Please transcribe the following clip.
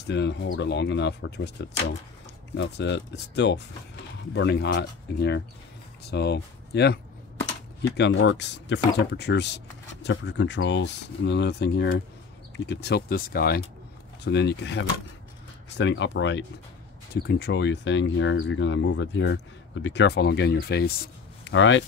Didn't hold it long enough or twist it, so that's it. It's still burning hot in here. So yeah, heat gun works. Different temperatures, temperature controls. And another thing here, you could tilt this guy, so then you can have it standing upright to control your thing here if you're going to move it here. But be careful, don't get in your face. All right.